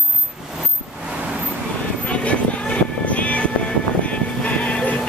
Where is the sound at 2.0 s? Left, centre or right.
Left.